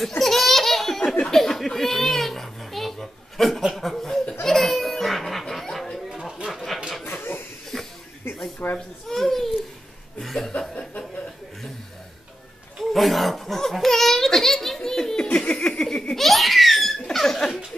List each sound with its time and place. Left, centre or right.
0.2 s baby laughter: centre
1.2 s a sound: centre
3.3 s chuckle: centre
4.5 s goat: centre
7.1 s chuckle: left
7.7 s a sound: centre
8.6 s baby cry: left
9.1 s a sound: centre
10.2 s chuckle: centre
12.7 s laughter: centre
15.3 s a sound: left
16.2 s laughter: centre